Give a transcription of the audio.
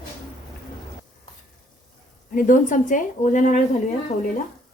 आणि 2 चमचे ओला नारळ घालूया खवलेला.